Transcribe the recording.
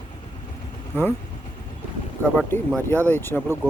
కాబట్టి మర్యాద ఇచ్చినప్పుడు.